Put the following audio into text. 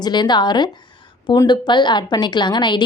5லேருந்து 6 பூண்டு பல் ஆட் பண்ணிக்கலாங்க. நான்.